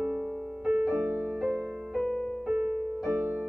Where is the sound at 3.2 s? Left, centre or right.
Centre.